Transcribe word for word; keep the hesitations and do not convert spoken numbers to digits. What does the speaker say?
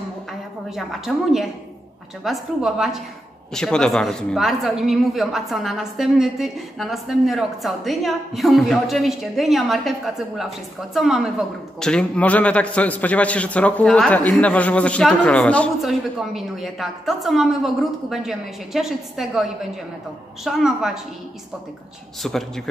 A ja powiedziałam, a czemu nie? A trzeba spróbować. I się podoba, rozumiem. Bardzo. I mi mówią, a co na następny, ty, na następny rok co, dynia? Ja mówię, oczywiście dynia, marchewka, cebula, wszystko. Co mamy w ogródku? Czyli możemy tak co, spodziewać się, że co roku tak. te inne warzywo zacznie tu królować. Znowu coś wykombinuje, tak. To, co mamy w ogródku, będziemy się cieszyć z tego i będziemy to szanować i, i spotykać. Super, dziękuję.